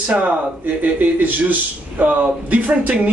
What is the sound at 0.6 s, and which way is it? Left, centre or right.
Speech, right.